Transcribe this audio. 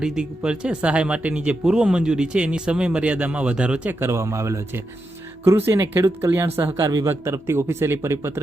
ખરીદી ઉપર છે સહાય માટેની જે પૂર્વ મંજૂરી છે એની સમય મર્યાદામાં વધારો છે કરવામાં આવેલો છે. કૃષિ અને ખેડૂત કલ્યાણ સહકાર વિભાગ તરફથી ઓફિશિયલી પરિપત્ર.